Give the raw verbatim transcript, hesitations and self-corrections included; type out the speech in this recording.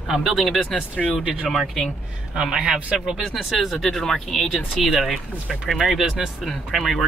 Um, building a business through digital marketing. Um, I have several businesses, a digital marketing agency that I is my primary business and primary work.